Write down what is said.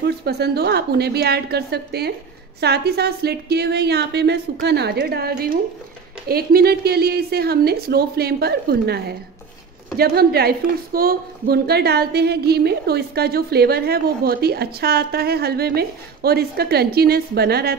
Fruits पसंद हो आप उन्हें भी ऐड कर सकते हैं। साथ ही साथ स्लिट किए हुए यहाँ पे मैं सूखा नारियल डाल रही हूँ। 1 मिनट के लिए इसे हमने स्लो फ्लेम पर भुनना है। जब हम ड्राई फ्रूट्स को भुनकर डालते हैं घी में तो इसका जो फ्लेवर है वो बहुत ही अच्छा आता है हलवे में और इसका क्रंचीनेस बना रहता है।